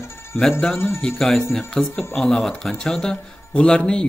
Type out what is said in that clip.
مەددانىڭ ھېكايىسىنى قىزىقىپ ئاڭلاۋاتقان چاغدا، ئۇلارنى.